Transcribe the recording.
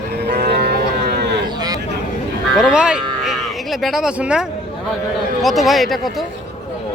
বড় ভাই, এগুলা বেটা বাছুর না? কত ভাই এটা কত?